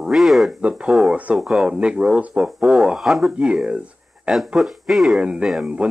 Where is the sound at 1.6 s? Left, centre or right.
Centre.